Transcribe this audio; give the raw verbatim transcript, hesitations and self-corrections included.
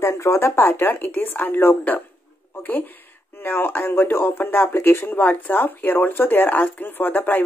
Then draw the pattern, it is unlocked. Okay, now I am going to open the application WhatsApp. Here also they are asking for the privacy.